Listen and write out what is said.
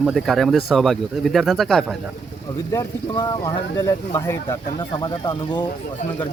कार्यामध्ये सहभागी होते, विद्यार्थ्यांचा काय फायदा? विद्यार्थी जेव्हा महाविद्यालयातून बाहेर येतात, त्यांना समाजाचा अनुभव असणं गरजेचं.